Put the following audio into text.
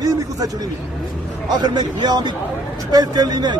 Միգուցե չլինի։ Ախր մենք միամիտ չպետք է լինենք։